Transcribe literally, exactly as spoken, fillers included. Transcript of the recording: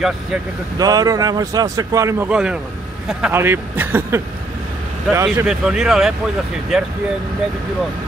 Ja se sjećam kad su Dobro, nemoj sad da se hvalimo godinama. Ali Da se izbetonira lepo i da se izdersuje, ne bi bilo.